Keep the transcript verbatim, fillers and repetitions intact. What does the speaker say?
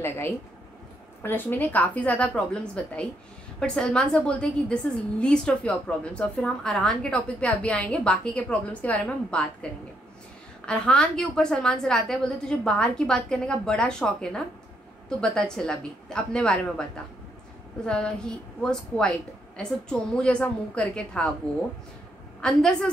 लगाई। रश्मि ने काफ़ी ज़्यादा प्रॉब्लम्स बताई, बट सलमान सर बोलते हैं कि this is least of your problems. और फिर हम अरहान के टॉपिक पे अभी आएंगे, बाकी के प्रॉब्लम्स के बारे में हम बात करेंगे। अरहान के ऊपर सलमान सर आते हैं, बोलते तुझे बाहर की बात करने का बड़ा शौक है ना, तो बता चल अभी अपने बारे में बता। तो he was quite, ऐसे चोमू जैसा मुंह करके था वो, अंदर से।